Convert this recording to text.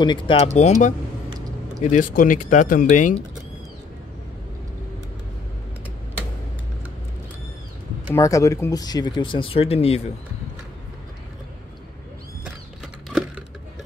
Conectar a bomba e desconectar também o marcador de combustível, aqui, o sensor de nível.